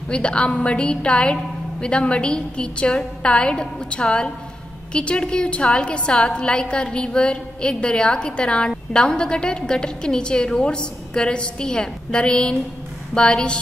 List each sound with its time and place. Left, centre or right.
0.1 s a woman's voice: left